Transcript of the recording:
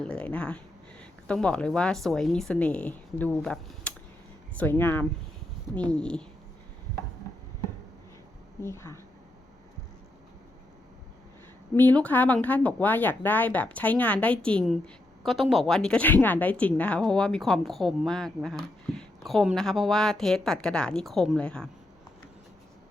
เลยนะคะ ต้องบอกเลยว่าสวยมีเสน่ห์ดูแบบ สวยงาม นี่ นี่ค่ะ มีลูกค้าบางท่านบอกว่าอยากได้แบบใช้งานได้จริง ก็ต้องบอกว่าอันนี้ก็ใช้งานได้จริงนะคะ เพราะว่ามีความคมมากนะคะ คมนะคะ เพราะว่าเทสตัดกระดาษนี่คมเลยค่ะ